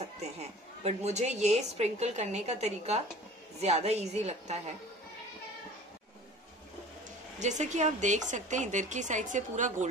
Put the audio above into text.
सकते हैं, बट मुझे ये स्प्रिंकल करने का तरीका ज़्यादा इजी लगता है। जैसा कि आप देख सकते हैं इधर की साइड से पूरा गोल्डन।